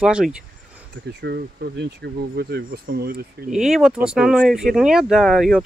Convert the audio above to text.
Сложить. Так еще холодильничек был в основной этой фигне. И вот в основной фигне, да, ее.